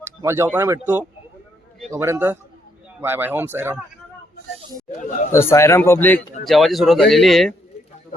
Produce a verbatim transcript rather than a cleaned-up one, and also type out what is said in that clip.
मला जेवताना भेटतो, तोपर्यंत बाय बाय, ओम साईराम. तर साईराम पब्लिक, जेवाची सुरुवात झालेली आहे.